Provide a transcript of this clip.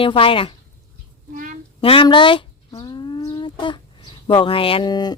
ไฟน่ะ งาม งามเลยอ๋อเตอะบอกให้อัน